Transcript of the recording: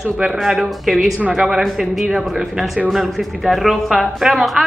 Súper raro que viese una cámara encendida porque al final se ve una lucecita roja. Pero vamos, ha